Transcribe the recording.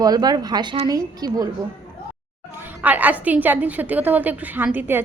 বলবার ভাষা নেই, কি বলবো। আর আজ 3-4 দিন সত্যি কথা বলতে একটু শান্তিতে।